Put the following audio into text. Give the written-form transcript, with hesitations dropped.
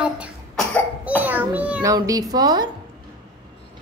Now D for?